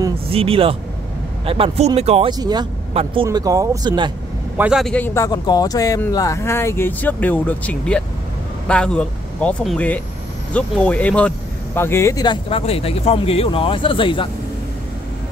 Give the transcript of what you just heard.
JBL. Đấy, bản full mới có ấy chị nhá, bản full mới có option này. Ngoài ra thì các anh chúng ta còn có cho em là hai ghế trước đều được chỉnh điện đa hướng, có phòng ghế giúp ngồi êm hơn. Và ghế thì đây, các bác có thể thấy cái form ghế của nó rất là dày dặn.